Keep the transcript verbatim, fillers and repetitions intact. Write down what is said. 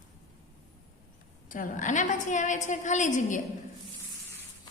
ચાલો, આના પછી આવે છે ખાલી જગ્યા.